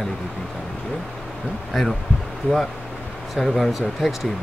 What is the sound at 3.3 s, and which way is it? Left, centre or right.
Speech, centre.